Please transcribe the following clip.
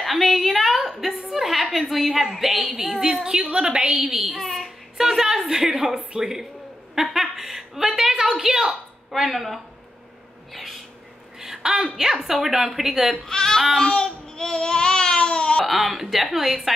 I mean, you know, this is what happens when you have babies, these cute little babies. Sometimes they don't sleep, but they're so cute. Right? No, no. Yes. Yeah, so we're doing pretty good. Definitely excited.